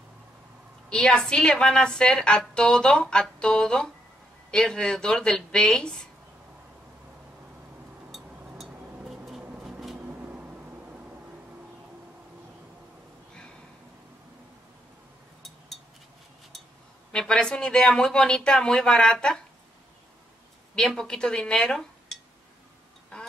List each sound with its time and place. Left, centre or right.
0.8 s a woman's voice: centre
8.1 s a sound: centre
9.6 s vehicle: centre
10.0 s a sound: right
17.1 s a woman's voice: centre
20.7 s speech: centre